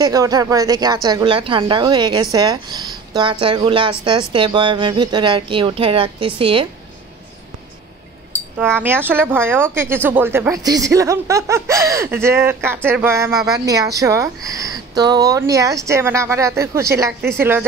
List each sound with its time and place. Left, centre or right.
0.0 s speech: centre
8.8 s speech: centre